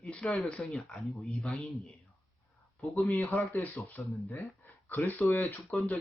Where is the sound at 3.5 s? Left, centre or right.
Left.